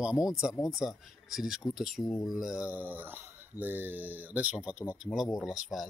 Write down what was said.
A Monza si discute adesso hanno fatto un ottimo lavoro l'asfalto.